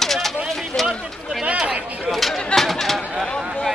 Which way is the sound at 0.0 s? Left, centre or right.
Centre.